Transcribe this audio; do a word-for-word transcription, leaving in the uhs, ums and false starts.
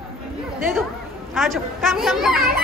दे दो, आ जाओ, काम काम।